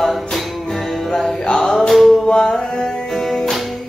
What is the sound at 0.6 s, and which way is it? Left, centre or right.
Music, centre.